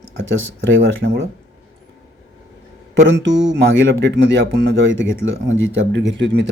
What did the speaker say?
आजच्या रविवार असल्यामुळं. परंतु मागील अपडेटमध्ये आपण जेव्हा इथं घेतलं, म्हणजे इथे अपडेट घेतली होती.